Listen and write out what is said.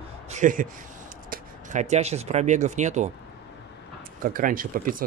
Хотя сейчас пробегов нету, как раньше по 500.